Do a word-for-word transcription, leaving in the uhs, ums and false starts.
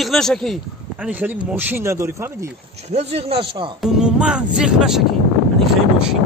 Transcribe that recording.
Зиқ наша, ки ани хеле мошин надорӣ, фаҳмидӣ? Чӣ зиқ нашам? Умуман зиқ наша, ки ани хеле мошин.